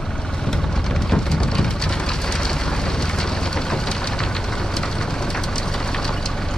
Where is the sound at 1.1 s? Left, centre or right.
Left.